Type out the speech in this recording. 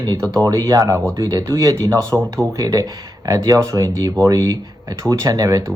တွေတော်တော်လေးရတာကိုတွေ့တယ်သူရဲ့ဒီနောက်ဆုံးထိုးခဲ့တဲ့တယောက်ဆိုရင်ဒီ body ထိုးချက်နဲ့ပဲသူ။